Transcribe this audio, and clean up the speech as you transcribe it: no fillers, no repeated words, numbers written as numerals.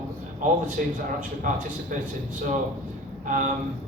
All the teams that are actually participating. So.